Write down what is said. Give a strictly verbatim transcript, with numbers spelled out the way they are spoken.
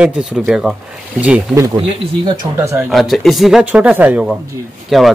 पैंतीस रुपये का। जी बिल्कुल। ये इसी का छोटा साइज। अच्छा, इसी का छोटा साइज होगा। जी। क्या बात।